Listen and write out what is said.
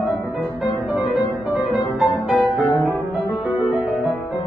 (no speech)